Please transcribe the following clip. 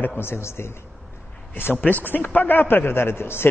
Com os erros dele. Esse é um preço que você tem que pagar para agradar a Deus.